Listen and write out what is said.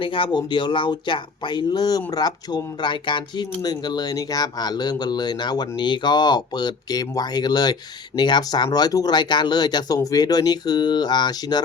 นะครับผมเดี๋ยวเราจะไปเริ่มรับชมรายการที่ 1 กันเลยนะครับเริ่มกันเลยนะ วันนี้ก็เปิดเกมไวกันเลยนะครับ300 ทุกรายการเลยจะส่งฟรีด้วยนี่คือชินา